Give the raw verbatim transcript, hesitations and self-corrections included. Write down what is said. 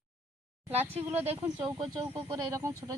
লাচ্ছিগুলো দেখুন চৌকো চৌকো করে এরকম ছোট।